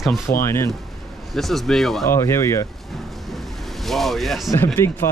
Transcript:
Come flying in. This is bigger one. Oh, here we go. Wow, yes. A big.